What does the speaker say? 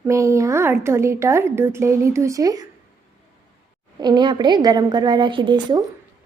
મેં અહીંયા અડધો લીટર દૂધ લઈ લીધું છે. એને આપણે ગરમ કરવા રાખી દઈશું.